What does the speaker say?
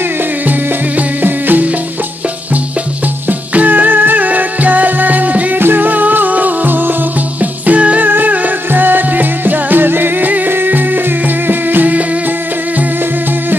Bekalan hidup segera dicari.